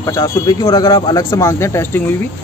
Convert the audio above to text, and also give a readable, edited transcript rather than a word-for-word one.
50 रुपये की। और अगर आप अलग से मांगते हैं टेस्टिंग हुई भी।